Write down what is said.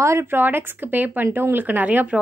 6 ப்ராடக்ட்ஸ்க்கு பே பண்ணிட்டு உங்களுக்கு நிறையா.